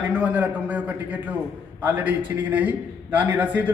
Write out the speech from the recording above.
291 టికెట్లు ఆల్రెడీ చినిగినాయి. దాని రసీదు.